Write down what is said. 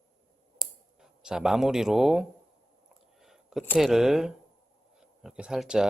자, 마무리로 끝에를 이렇게 살짝.